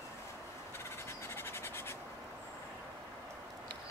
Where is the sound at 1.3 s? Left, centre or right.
Left.